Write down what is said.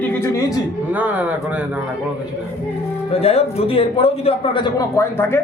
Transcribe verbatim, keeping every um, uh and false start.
কিছু নিয়েছি? না না না, কোনো না না কোনো কিছু না। তো যাই হোক, যদি এরপরেও যদি আপনার কাছে কোনো কয়েন থাকে।